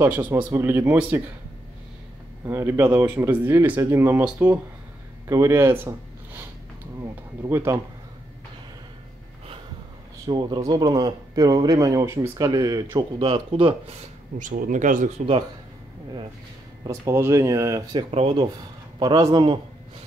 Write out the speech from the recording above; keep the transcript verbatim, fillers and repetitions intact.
Так сейчас у нас выглядит мостик. Ребята, в общем, разделились. Один на мосту ковыряется, вот, другой там. Все вот разобрано. Первое время они, в общем, искали, что, куда, откуда. Потому что вот на каждых судах расположение всех проводов по-разному.